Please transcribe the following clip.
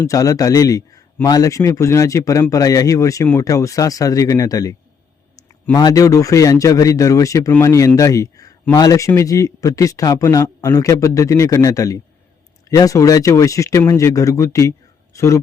चालत आलेली महालक्ष्मी पूजनाची परंपरा याही वर्षी मोठ्या उत्साहात साजरी करण्यात आली. महादेव डोफे यांच्या घरी दरवर्षीप्रमाणे यंदाही महालक्ष्मीची प्रतिष्ठापना अनोख्या पद्धतीने करण्यात आली. या सोहळ्याचे वैशिष्ट्य म्हणजे घरगुती स्वरूप.